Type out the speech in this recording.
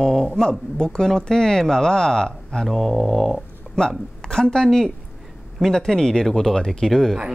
まあ、僕のテーマはまあ、簡単にみんな手に入れることができる。